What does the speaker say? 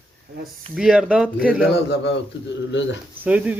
বিয়ার দাওয়াত খাইলাম। যাবা, তুই লয়ে যা। সৌদি।